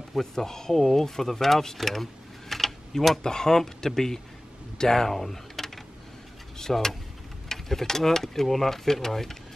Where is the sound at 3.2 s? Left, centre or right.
Centre.